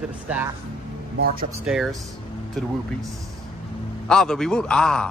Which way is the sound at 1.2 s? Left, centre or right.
Right.